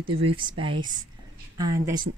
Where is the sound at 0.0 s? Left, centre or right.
Centre.